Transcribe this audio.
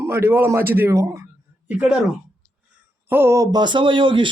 ಮಡಿವಾಳ ಮಾಚಿದೇವಿ. ಈ ಕಡೆ ಯಾರು? ಓ, ಬಸವಯೋಗಿ.